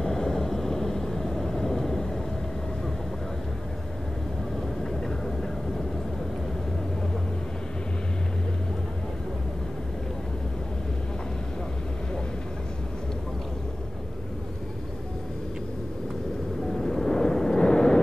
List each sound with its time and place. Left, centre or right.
0.0 s vehicle: centre
5.0 s vehicle: centre
16.7 s vehicle: centre